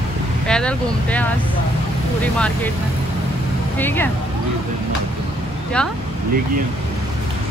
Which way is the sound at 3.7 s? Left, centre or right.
Centre.